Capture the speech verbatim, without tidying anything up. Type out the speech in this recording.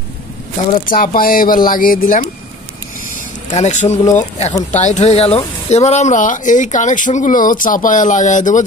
আমরা চাপায় এবার লাগিয়ে দিলাম, কানেকশনগুলো এখন টাইট হয়ে গেল। এবার আমরা এই কানেকশনগুলো চাপায় লাগায় দেবো।